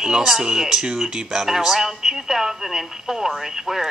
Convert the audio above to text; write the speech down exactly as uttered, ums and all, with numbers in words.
And also two D batteries. And around two thousand four is where